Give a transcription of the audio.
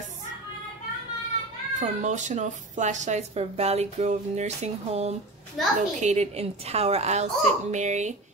Promotional flashlights for Valley Grove Nursing Home, located in Tower Isle, St. Mary.